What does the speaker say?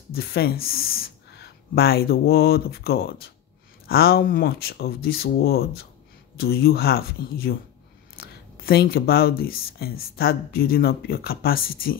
Defense by the word of God. How much of this word do you have in you? Think about this and start building up your capacity.